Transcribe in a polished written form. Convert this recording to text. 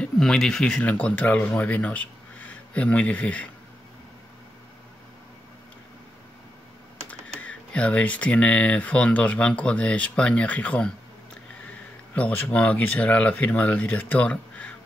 Muy difícil encontrar los nuevinos, es muy difícil. Ya veis, tiene fondos Banco de España, Gijón. Luego supongo aquí será la firma del director.